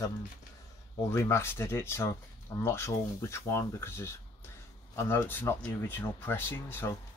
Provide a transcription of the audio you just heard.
Or remastered it, so I'm not sure which one, because I know it's not the original pressing, so.